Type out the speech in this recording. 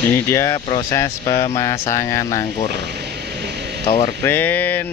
Ini dia proses pemasangan angkur tower crane.